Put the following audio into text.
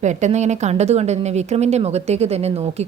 പെട്ടെന്ന് ഇങ്ങനെ കണ്ടതുകൊണ്ട് തന്നെ വിക്രമിന്റെ മുഖത്തേക്ക് തന്നെ നോക്കി.